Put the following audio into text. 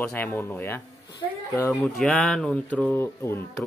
Saya mono ya. Kemudian untuk